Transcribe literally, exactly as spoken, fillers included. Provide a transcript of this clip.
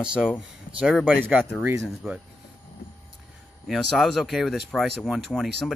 So, so everybody's got their reasons, but you know, so I was okay with this price at one twenty. Somebody